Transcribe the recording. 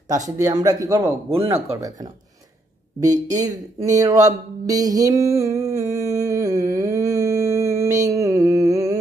তাসদিদ দিয়ে আমরা কি করব? গুণনা করবো এখানে। বিইযনি রাব্বিহিম মিন।